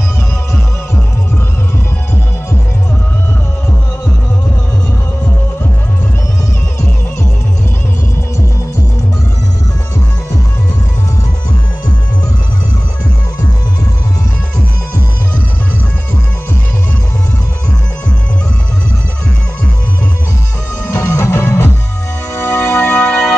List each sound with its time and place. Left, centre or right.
20.9 s music: left